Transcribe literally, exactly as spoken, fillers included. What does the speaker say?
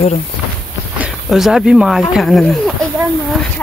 Özel bir malikanenin. Özel.